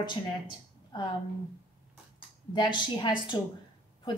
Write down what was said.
That she has to put.